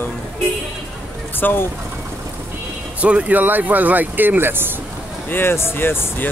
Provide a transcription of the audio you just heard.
So your life was like aimless. Yes.